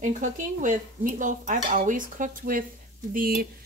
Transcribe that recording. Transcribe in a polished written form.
In cooking with meatloaf, I've always cooked with the